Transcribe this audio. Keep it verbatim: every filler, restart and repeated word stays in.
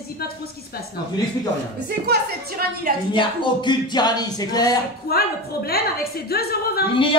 Pas trop ce qui se passe là. Non, tu n'expliques rien. Mais c'est quoi cette tyrannie là? Il n'y a aucune tyrannie, c'est clair? C'est quoi le problème avec ces deux euros vingt? Il n'y